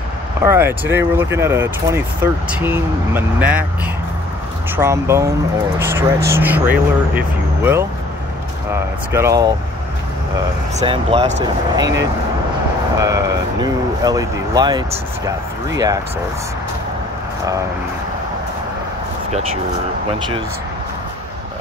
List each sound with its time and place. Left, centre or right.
0.4 s speech: centre
4.7 s speech: centre
9.1 s speech: centre
10.8 s speech: centre
13.0 s speech: centre